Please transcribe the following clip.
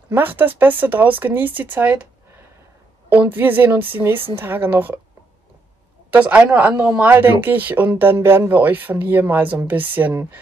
Macht das Beste draus, genießt die Zeit. Und wir sehen uns die nächsten Tage noch das ein oder andere Mal, denke ich. Und dann werden wir euch von hier mal so ein bisschen